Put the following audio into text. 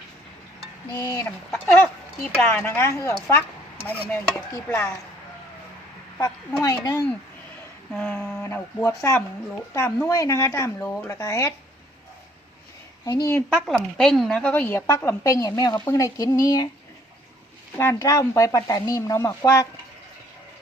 นี่น้ำตาเออขี้ปลานะคะเหือฟักไม่ใช่แมวเหยียบขี้ปลา ฟักหน่วยหนึ่ง หนาบวบ3 โล3หน่วยนะคะ3 โลแล้วก็เฮ็ด ไอ้นี่ปักลำเป้งนะก็เหยียบปักลำเป้งอย่างแมวก็เพิ่งได้กินเนี่ย ร้านเจ้ามันไปปัตตานีมันเอามากวาก